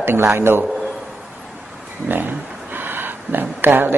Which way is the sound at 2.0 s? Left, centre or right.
Right.